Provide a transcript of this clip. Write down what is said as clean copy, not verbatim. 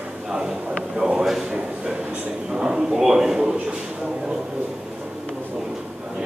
Evo, ovaj sve. Polonij.